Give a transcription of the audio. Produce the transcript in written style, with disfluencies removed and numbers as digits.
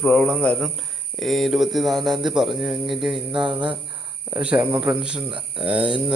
Problem കാരണം 24-ാം തീയതി പറഞ്ഞുവെങ്കിലും ഇന്നാണ് ക്ഷേമ പെൻഷൻ ഇന്ന്.